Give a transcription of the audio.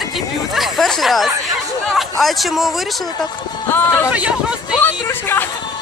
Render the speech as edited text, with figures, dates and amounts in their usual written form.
Дебют. Перший раз. А чому вирішили так? Я подружка.